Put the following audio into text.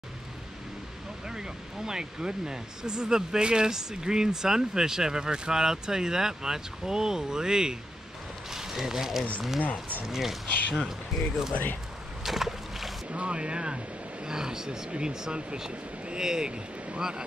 Oh, there we go. Oh my goodness. This is the biggest green sunfish I've ever caught, I'll tell you that much. Holy. Dude, that is nuts. And you're a chunk. Here you go, buddy. Oh yeah. Gosh, this green sunfish is big. What a